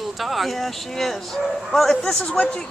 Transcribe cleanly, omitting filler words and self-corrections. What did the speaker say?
Little dog. Yeah, she is. Well, if this is what you